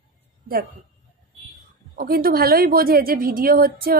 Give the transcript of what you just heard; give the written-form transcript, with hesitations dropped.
দেখো ও কিন্তু ভালোই বোঝে যে ভিডিও হচ্ছে।